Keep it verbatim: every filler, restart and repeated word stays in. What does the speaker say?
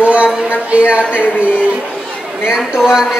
วงมันเดียเทวี เนียนตัว